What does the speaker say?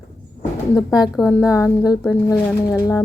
இந்த பேக் வந்து ஆண்கள் பெண்கள் என எல்லா.